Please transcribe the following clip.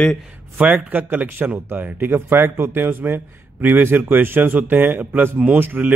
Fact का collection होता है, ठीक है। फैक्ट होते हैं उसमें, previous year questions होते हैं, प्लस मोस्ट।